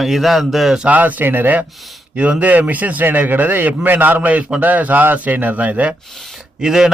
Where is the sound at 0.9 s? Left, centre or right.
Right.